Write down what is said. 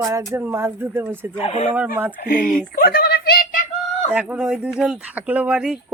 আর একজন মাছ ধুতে বসেছে, এখন আবার মাছ কিনে নিয়ে এসেছে। এখন ওই দুজন থাকলো বাড়ি।